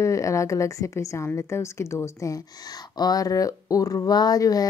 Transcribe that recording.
अलग अलग से पहचान लेता है, उसके दोस्त हैं। और उर्वा जो है।